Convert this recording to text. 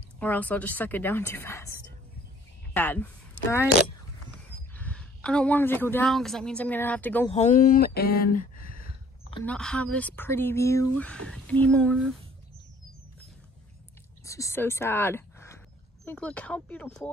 Or else I'll just suck it down too fast. Bad. Guys, I don't want it to go down because that means I'm gonna have to go home and not have this pretty view anymore. It's just so sad. Like, look how beautiful.